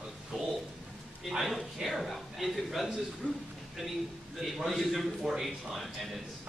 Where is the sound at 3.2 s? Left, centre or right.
Left.